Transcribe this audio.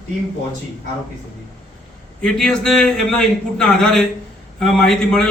Team પહોંચી આરોપી સુધી? એટીએસને એમના ઇનપુટના આધારે માહિતી મળેલ.